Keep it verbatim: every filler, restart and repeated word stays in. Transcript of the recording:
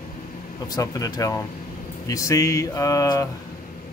Of something to tell them. You see, uh,